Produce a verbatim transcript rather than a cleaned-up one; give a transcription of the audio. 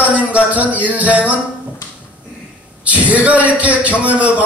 하나님 같은 인생은 제가 이렇게 경험해.